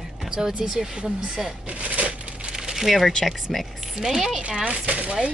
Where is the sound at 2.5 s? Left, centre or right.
Centre.